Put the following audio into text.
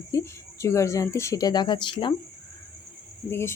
কি জোগাড় জানতি সেটা দেখাচ্ছিলাম। এদিকে।